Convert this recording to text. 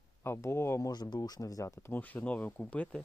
Або може беушне взяти, тому що новим купити.